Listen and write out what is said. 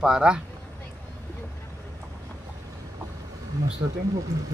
Pará. Mostra até um pouquinho.